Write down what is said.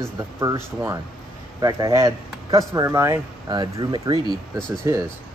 Is the first one. In fact, I had a customer of mine, Drew McReedy, this is his.